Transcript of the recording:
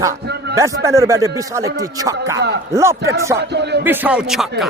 ব্যাটসম্যানের ব্যাটে বিশাল একটি ছক্কা, লফটেড শট, বিশাল ছক্কা।